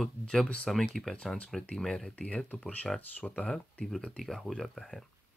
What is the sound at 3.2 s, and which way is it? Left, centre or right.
Speech, centre.